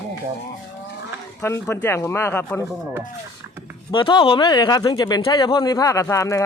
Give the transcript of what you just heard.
เพิ่นแจ้งผมมาครับเพิ่น เบอร์โทรผมนั่นเลยครับ ถึงจะเป็นชัยพลวิภาคกับซามนะครั